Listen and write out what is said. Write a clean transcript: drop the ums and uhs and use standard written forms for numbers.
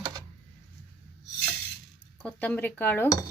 ಕೊತ್ತಂಬರಿ ಕಾಳು.